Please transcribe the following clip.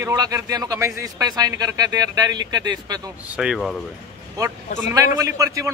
रोला कर दिया, नु मैं इस पे साइन करके दे, डायरी लिख के दे इस पे तू। सही बात है भाई। और मैनुअली पर्ची।